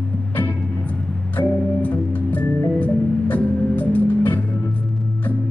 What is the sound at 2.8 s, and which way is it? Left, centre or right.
Music, left.